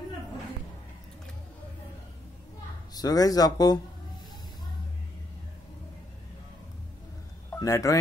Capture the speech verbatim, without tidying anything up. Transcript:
So guys आपको network.